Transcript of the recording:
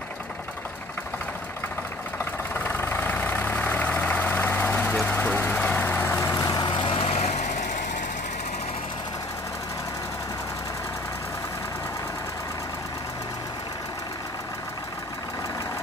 دیکھو جی۔